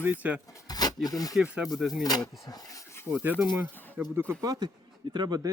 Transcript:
Позиція і думки, все буде змінюватися. От, я думаю, я буду копати і треба десь.